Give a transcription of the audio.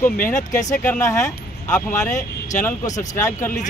को मेहनत कैसे करना है, आप हमारे चैनल को सब्सक्राइब कर लीजिए।